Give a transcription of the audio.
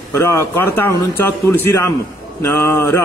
र कर्ता हुनुहुन्छ तुलसीराम र।